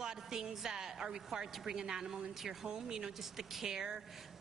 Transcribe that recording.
A lot of things that are required to bring an animal into your home, you know, just the care.